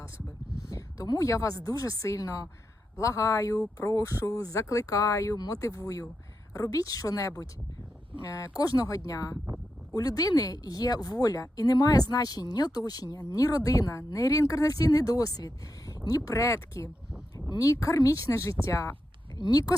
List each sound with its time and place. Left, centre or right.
0.7 s a sound: left
1.0 s a woman's voice: left
19.4 s a woman's voice: left